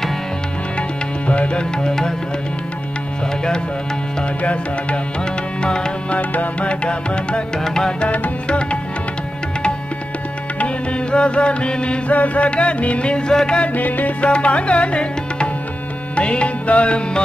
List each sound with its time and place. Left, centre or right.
0.7 s music: left; by 2.1 s centre
4.4 s music: left
5.6 s music: centre
6.1 s music: left
6.7 s music: left
7.6 s music: centre
8.0 s music: left
8.5 s music: left
10.6 s music: left
12.1 s music: left
13.3 s music: centre
13.7 s music: left
14.3 s music: left